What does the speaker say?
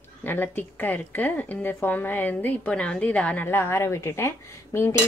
நல்லா திக்காக இருக்குது. இந்த ஃபார்மாக இருந்து இப்போ நான் வந்து இதை நல்லா ஆற விட்டுட்டேன். மீன்.